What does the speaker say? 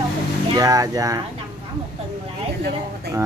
Dạ dạ. Nằm khoảng một tuần lễ vậy đó.